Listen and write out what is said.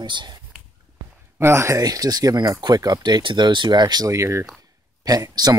Well, hey, just giving a quick update to those who actually are paying,